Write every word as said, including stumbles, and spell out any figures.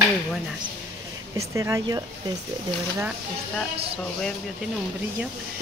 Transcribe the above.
Muy buenas. Este gallo, desde, de verdad, está soberbio, tiene un brillo.